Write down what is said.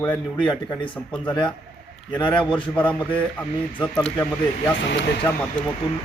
निवडी या ठिकाणी संपन्न झाल्या. येणाऱ्या वर्षभरामध्ये आम्ही जत तालुक्यामध्ये या संघटनेच्या माध्यमातून.